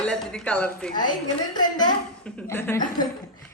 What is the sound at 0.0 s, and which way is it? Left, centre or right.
Speech, centre.